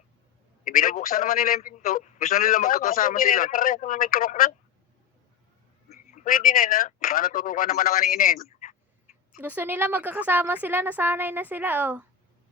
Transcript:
Eh, binubuksan naman nila yung pinto. Gusto nila magkakasama sila. Parehas naman may turok na. Pwede na na. Baka naturukan naman na kanina eh. Gusto nila magkakasama sila, nasanay na sila oh.